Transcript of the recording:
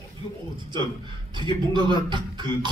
진짜 되게 뭔가가 딱 그.